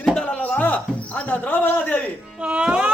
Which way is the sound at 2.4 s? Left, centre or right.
Centre.